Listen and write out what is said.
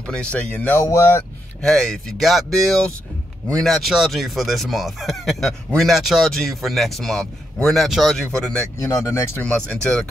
Companies say, you know what? Hey, if you got bills, we're not charging you for this month. We're not charging you for next month. We're not charging you for the next 3 months until the